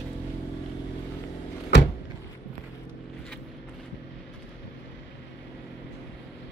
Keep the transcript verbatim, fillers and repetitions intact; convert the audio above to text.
(no speech)